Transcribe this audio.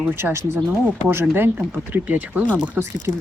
Вивчаєш іноземну мову кожен день там по 3-5 хвилин, або хто скільки.